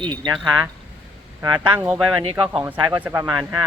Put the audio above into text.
อีกนะคะ ตั้งงบไว้วันนี้ก็ของใช้ก็จะประมาณ